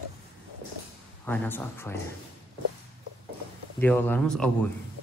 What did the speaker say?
Aynasi akfa. Devorlarimiz oboy.